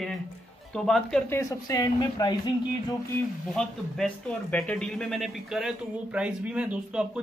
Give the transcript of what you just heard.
तो बात करते हैं सबसे एंड में प्राइसिंग की, जो कि बहुत बेस्ट और बेटर डील में मैंने पिक करा है, तो वो प्राइस भी मैं दोस्तों आपको।